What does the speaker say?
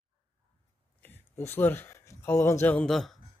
Do'stlar, qolgan jag'ida.